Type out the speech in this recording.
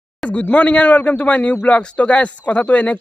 Good morning and welcome to my new vlogs. তো guys, কথাটো এনে।